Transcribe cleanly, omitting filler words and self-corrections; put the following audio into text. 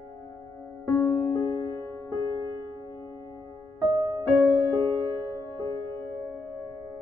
(no speech)